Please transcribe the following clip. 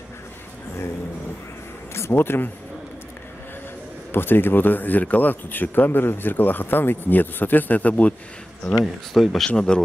Смотрим. Повторитель вот в зеркалах, тут еще камеры в зеркалах, а там ведь нету. Соответственно, это будет она стоить машина дороже.